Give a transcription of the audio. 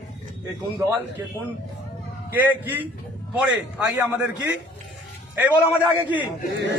কে কোন দল, কে কোন, কে কি পরে, আগে আমাদের কি, এই বলো আমাদের আগে কি?